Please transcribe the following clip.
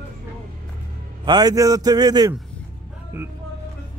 Ajde da te vidim.